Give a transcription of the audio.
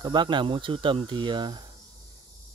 Các bác nào muốn sưu tầm thì.